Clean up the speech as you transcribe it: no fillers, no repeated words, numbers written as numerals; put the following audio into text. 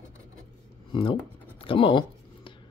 Nope. Come on.